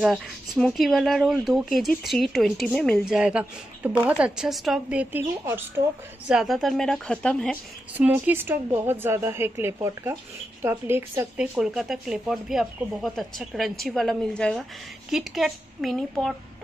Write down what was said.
Smoky वाला role 2 kg 320 में मिल जाएगा। तो बहुत अच्छा स्टॉक देती हूँ और स्टॉक ज़्यादातर मेरा ख़त्म है। स्मोकी स्टॉक बहुत ज़्यादा है क्ले पॉट का, तो आप ले सकते हैं। कोलकाता क्ले पॉट भी आपको बहुत अच्छा क्रंची वाला मिल जाएगा। KitKat mini pot.